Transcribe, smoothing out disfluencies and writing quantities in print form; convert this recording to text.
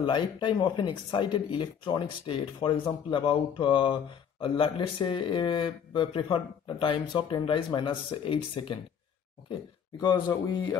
Lifetime of an excited electronic state, for example, about let's say preferred times of 10 raised minus 8 second. Okay, because we